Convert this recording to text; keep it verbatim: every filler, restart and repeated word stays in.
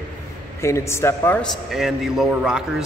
Painted step bars and the lower rockers.